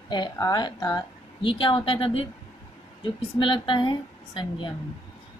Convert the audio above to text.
ए, आ, ता, ये क्या होता है तद्धित, जो किस में लगता है? संज्ञा में।